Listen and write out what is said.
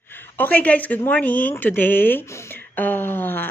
Okay guys, good morning. Today,